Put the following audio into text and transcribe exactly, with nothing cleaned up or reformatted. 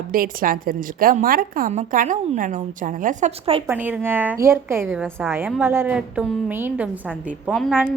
அப்டேட்ஸ்லாம் தெரிஞ்சுக்க மறக்காமல் கனவும் நனவும் சேனலை சப்ஸ்கிரைப் பண்ணிடுங்க. இயற்கை விவசாயம் வளரட்டும். மீண்டும் சந்திப்போம். நன்றி.